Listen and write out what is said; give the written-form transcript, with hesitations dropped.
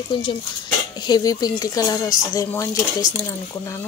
కొంచెం heavy pink colour వస్తుందేమో అని చెప్పేసి నేను అనుకున్నాను.